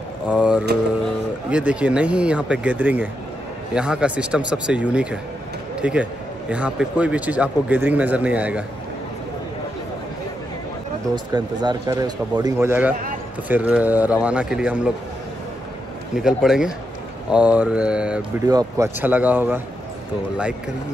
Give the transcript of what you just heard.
और ये देखिए, नहीं यहाँ पे गैदरिंग है, यहाँ का सिस्टम सबसे यूनिक है, ठीक है। यहाँ पे कोई भी चीज़ आपको गैदरिंग नज़र नहीं आएगा। दोस्त का इंतज़ार कर रहे हैं, उसका बोर्डिंग हो जाएगा तो फिर रवाना के लिए हम लोग निकल पड़ेंगे। और वीडियो आपको अच्छा लगा होगा तो लाइक करिए।